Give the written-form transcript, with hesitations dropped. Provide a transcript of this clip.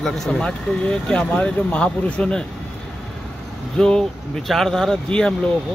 समाज को ये कि हमारे जो महापुरुषों ने जो विचारधारा दी है हम लोगों को।